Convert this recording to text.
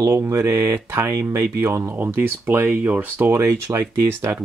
Longer time maybe on display or storage like this, that